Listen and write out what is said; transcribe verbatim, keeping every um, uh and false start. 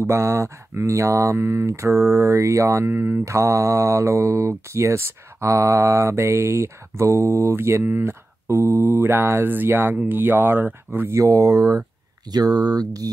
Miam Triantalolkius Abe Vovien Udazyar Yor Yurgi.